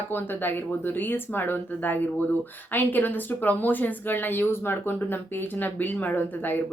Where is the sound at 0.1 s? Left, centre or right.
Left.